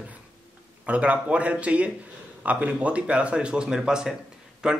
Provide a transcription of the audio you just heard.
और अगर आपको और हेल्प चाहिए, आपके लिए बहुत ही प्यारा सा रिसोर्स मेरे पास है।